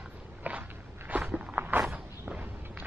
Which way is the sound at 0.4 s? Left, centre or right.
Right.